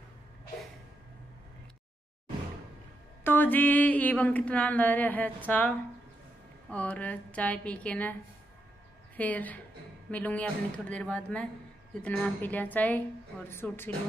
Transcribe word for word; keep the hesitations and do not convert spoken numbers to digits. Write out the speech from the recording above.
तो जी ये अंकित बना रहा है चाय, और चाय पी के ना फिर मिलूंगी अपनी थोड़ी देर बाद में। जितने मैं पी लिया चाय और सूट सिलूँ।